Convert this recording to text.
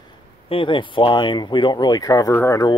Anything flying, we don't really cover.